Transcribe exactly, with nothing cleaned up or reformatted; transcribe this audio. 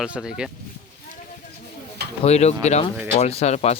পলসা থেকে। ভৈরব গ্রাম পলসার পাশে।